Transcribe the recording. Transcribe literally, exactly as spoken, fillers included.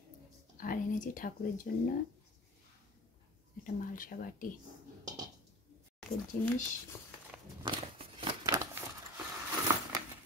আর এনেছি ঠাকুরের জন্য একটা মালসা বাটি জিনিস।